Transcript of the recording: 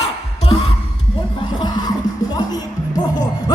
บอสโอ้ยของบอสบอสอีก โอ้โห